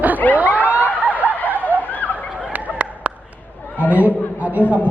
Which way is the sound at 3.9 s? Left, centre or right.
Right.